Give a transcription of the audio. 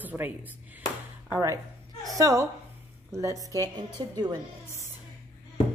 Is what I use. All right, so let's get into doing this.